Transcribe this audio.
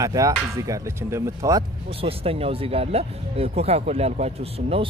ዳ እዚህ ጋር አለች እንደምታዋት። ሶስተኛው እዚህ ጋር አለ። ኮካኮላ ያልኳችሁ እሱን ነው።